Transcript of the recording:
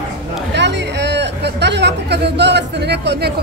Da li ovako kada dolazite na neko